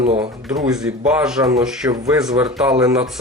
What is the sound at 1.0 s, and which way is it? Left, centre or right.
Speech, centre.